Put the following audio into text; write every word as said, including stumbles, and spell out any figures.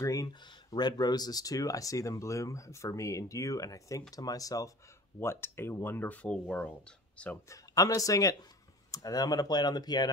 Green, red roses too, I see them bloom for me and you, and I think to myself, what a wonderful world. So I'm gonna sing it, and then I'm gonna play it on the piano.